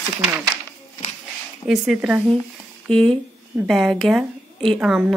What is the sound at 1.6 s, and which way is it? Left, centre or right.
Speech, centre.